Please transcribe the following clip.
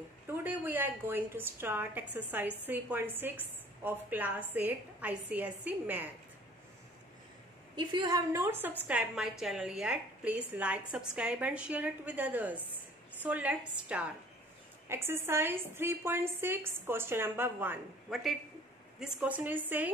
Today we are going to start exercise 3.6 of class 8 ICSE Math. If you have not subscribed my channel yet, please like, subscribe and share it with others. So let's start. Exercise 3.6, question number 1. What this question is saying?